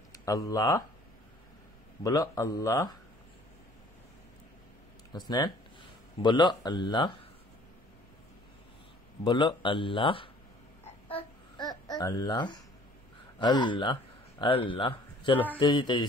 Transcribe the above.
अल्लाह बोलो, अल्लाह। हुसनैन बोलो अल्लाह, बोलो अल्लाह, अल्लाह, अल्लाह, अल्लाह। चलो तेजी तेजी।